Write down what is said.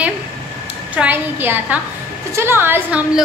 Try नहीं किया था। तो चलो आज हम लोग।